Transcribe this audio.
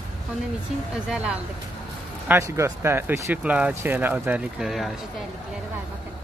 Onun için özel aldık. Aç göster. Işıkla şeyle özellikle ya. Özellikleri var bakın.